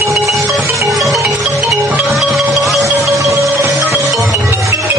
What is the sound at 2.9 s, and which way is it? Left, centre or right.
Music, right.